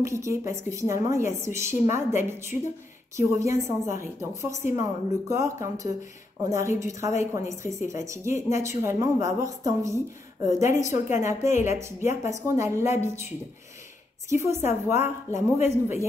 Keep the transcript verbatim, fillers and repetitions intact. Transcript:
Compliqué parce que finalement, il y a ce schéma d'habitude qui revient sans arrêt. Donc forcément, le corps, quand on arrive du travail, qu'on est stressé, fatigué, naturellement, on va avoir cette envie d'aller sur le canapé et la petite bière parce qu'on a l'habitude. Ce qu'il faut savoir, la mauvaise nouvelle, il y a